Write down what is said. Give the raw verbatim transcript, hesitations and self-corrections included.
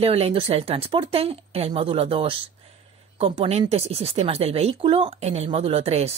En la industria del transporte, en el módulo dos, componentes y sistemas del vehículo, en el módulo tres,